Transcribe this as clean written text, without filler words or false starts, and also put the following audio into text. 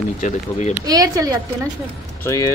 नीचे देखोगे ये एयर चली जाती है ना इसमें। तो ये।